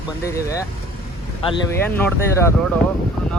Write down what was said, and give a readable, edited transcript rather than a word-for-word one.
ಬಂದಿದ್ದೀವಿ. ಅಲ್ಲಿ ನೀವು ಏನು ನೋಡ್ತಾ ಇದ್ದೀರ ರೋಡು.